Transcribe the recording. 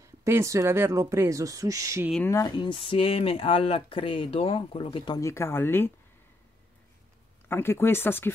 Penso di averlo preso su Shein insieme al Credo, quello che toglie i calli. Anche questa schifo.